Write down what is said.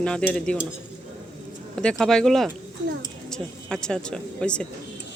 না দিয়ে দিও না। ওদের খাবা এগুলা? আচ্ছা আচ্ছা আচ্ছা, হয়েছে।